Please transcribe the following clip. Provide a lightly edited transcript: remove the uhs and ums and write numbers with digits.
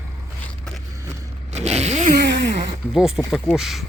Доступ також.